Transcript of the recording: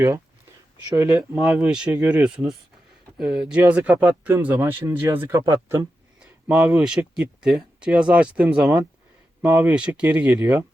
Şöyle mavi ışığı görüyorsunuz. Cihazı kapattığım zaman, şimdi cihazı kapattım. Mavi ışık gitti. Cihazı açtığım zaman mavi ışık geri geliyor.